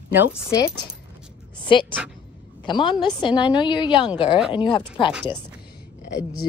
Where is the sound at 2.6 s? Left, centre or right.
Centre.